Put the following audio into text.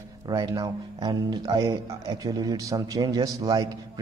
right now. And I actually did some changes like